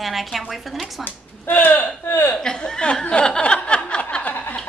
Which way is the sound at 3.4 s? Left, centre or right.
Left.